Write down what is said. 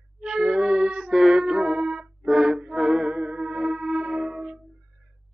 ce se duc pe veci.